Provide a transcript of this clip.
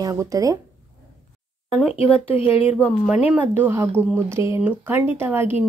ಆಗುತ್ತದೆ. ನಾನು ಇವತ್ತು ಹೇಳಿರುವ ಮನೆಮದ್ದು ಹಾಗೂ ಮುದ್ರೆಯನ್ನು ಖಂಡಿತವಾಗಿ.